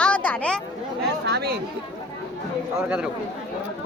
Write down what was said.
రావద్దానే?